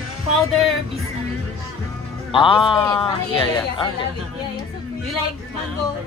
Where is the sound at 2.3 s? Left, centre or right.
Centre.